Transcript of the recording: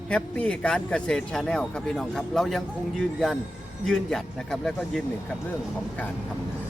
แฮปปี้การเกษตรชาแนลครับพี่น้องครับ เรายังคงยืนยันยืนหยัดนะครับ และก็ยืนหนึ่งครับเรื่องของการทำนา